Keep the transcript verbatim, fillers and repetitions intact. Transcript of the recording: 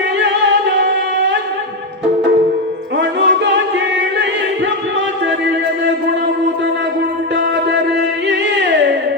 ಅಣುಗ ಕೇಳೈ ಬ್ರಹ್ಮಚರ್ಯದ ಗುಣವು ತನಗುಂಟಾದರೆ.